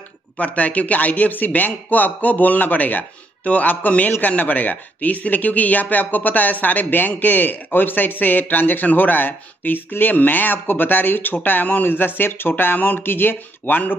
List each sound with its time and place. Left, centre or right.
0.4 s speech: left